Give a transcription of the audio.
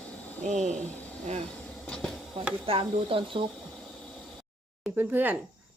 นี่ คอยติดตามดูตอนสุก เพื่อนๆ